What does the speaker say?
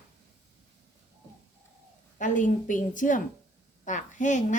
ตะลิงปิงเชื่อม ตากแห้งนะ